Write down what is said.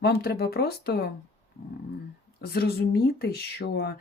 Вам треба просто зрозуміти, що